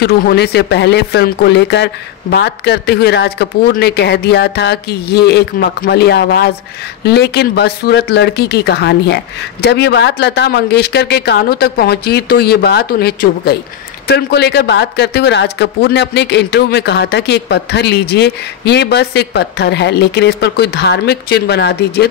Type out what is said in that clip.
शुरू होने से पहले फिल्म को लेकर बात करते हुए राज कपूर ने कह दिया था कि ये एक मखमली आवाज़ लेकिन बदसूरत लड़की की कहानी है। जब ये बात लता मंगेशकर के कानों तक पहुंची तो ये बात उन्हें चुभ गई। फिल्म को लेकर बात करते हुए राज कपूर ने अपने एक इंटरव्यू में कहा था कि एक पत्थर लीजिए, ये बस एक पत्थर है, लेकिन इस पर कोई धार्मिक चिन्ह बना दीजिए।